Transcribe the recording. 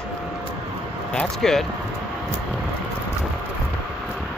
That's good.